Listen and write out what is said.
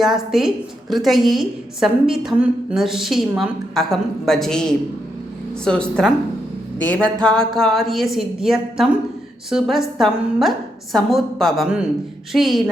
யாஸ்தே ஹிருதயே சம்விதம் நிர்ஷீமம் அகம் பஜே. சோஸ்திரம் தேவதாகாரிய சித்தியர்த்தம் சுபஸ்தம்ப சமுத்பவம் ஸ்ரீ.